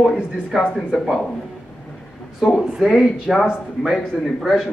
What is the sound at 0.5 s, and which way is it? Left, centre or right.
Speech, centre.